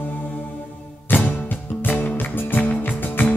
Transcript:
(no speech)